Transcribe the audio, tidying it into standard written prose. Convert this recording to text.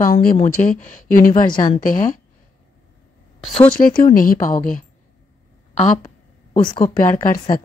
पाऊंगी मुझे यूनिवर्स जानते हैं। सोच लेती हूँ नहीं पाओगे, आप उसको प्यार कर सकते।